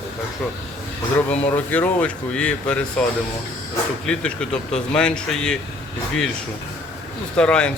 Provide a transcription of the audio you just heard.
Так що зробимо рокіровочку і пересадимо цю кліточку, тобто з меншої в більшу. Ну, стараємося.